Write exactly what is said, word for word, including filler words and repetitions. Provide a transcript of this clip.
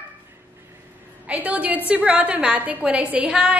I told you it's super automatic when I say hi.